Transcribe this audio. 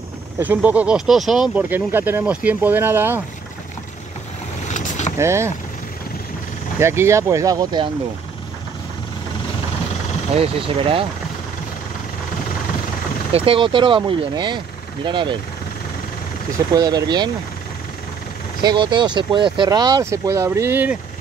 Es un poco costoso porque nunca tenemos tiempo de nada, ¿eh? Y aquí ya pues va goteando. A ver si se verá. Este gotero va muy bien, ¿eh? Mirad a ver si se puede ver bien. Ese goteo se puede cerrar, se puede abrir.